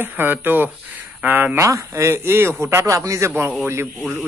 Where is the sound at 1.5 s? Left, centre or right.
Right.